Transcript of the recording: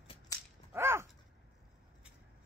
Ah!